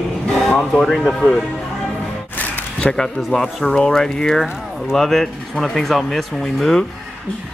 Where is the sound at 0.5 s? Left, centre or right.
Centre.